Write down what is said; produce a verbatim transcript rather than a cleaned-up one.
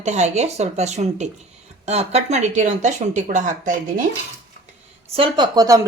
ಮತ್ತು ಹಾಗೆ ಸ್ವಲ್ಪ ಶುಂಠಿ, ಕಟ್ ಮಾಡಿ ಇಟ್ಟಿರುವಂಥ ಶುಂಠಿ ಕೂಡ ಹಾಕ್ತಾ ಇದ್ದೀನಿ. ಸ್ವಲ್ಪ ಕೊತ್ತಂಬರಿ.